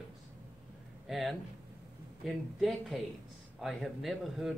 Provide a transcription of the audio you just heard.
And in decades, I have never heard